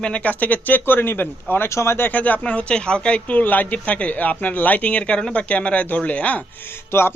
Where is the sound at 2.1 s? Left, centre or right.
Left.